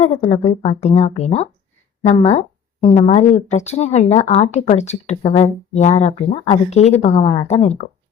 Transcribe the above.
ஜாதகத்துல போய் பார்த்தீங்க அப்படின்னா நம்ம இந்த மாதிரி பிரச்சனைகள்ல ஆட்டி படைச்சுக்கிட்டு இருக்கவர் யார் அப்படின்னா அது கேது பகவானா தான் இருக்கும்.